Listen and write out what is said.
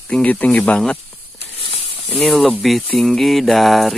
Tinggi-tinggi banget. Ini lebih tinggi dari